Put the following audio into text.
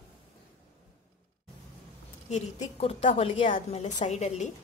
ಈ ರೀತಿ ಕುರ್ತಾ ಹೊಲಿಗೆ ಆದಮೇಲೆ ಸೈಡಲ್ಲಿ.